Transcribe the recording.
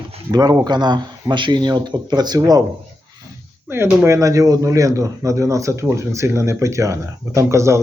2 роки на машині от працював. Ну, я думаю, на діодну ленту на 12 вольт він сильно не потягне. Бо там казали,